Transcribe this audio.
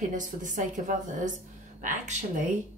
Happiness for the sake of others, but actually